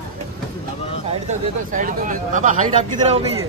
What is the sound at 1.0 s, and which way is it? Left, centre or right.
Speech, right.